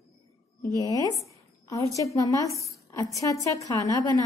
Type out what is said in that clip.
Yes, और जब मम्मा अच्छा अच्छा खाना बना।